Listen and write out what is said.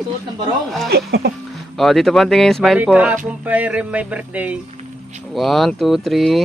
Oh, dito po ang tingin, smile po. Kahapon pa rin my birthday. 1, 2, 3.